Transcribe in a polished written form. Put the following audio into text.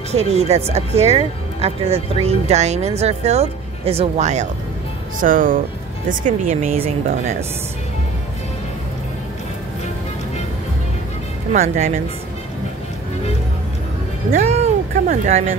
Kitty that's up here after the 3 diamonds are filled is a wild. So this can be amazing bonus. Come on, diamonds. No, come on, diamonds.